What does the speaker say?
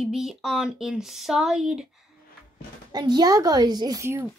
On inside. And yeah guys, if you